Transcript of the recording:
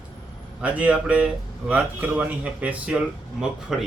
આજે આપણે વાત કરવાની છે સ્પેશિયલ મગફળી.